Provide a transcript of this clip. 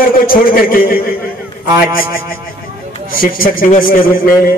को छोड़ करके आज शिक्षक दिवस के रूप में।